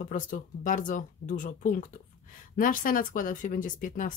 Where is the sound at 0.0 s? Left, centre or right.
Left.